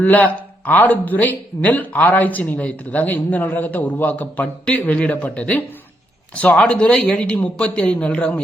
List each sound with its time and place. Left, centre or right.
0.0 s a man's voice: left; by 7.3 s centre
7.3 s speech: left